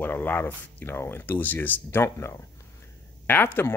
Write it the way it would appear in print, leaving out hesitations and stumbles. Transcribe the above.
What a lot of, enthusiasts don't know. After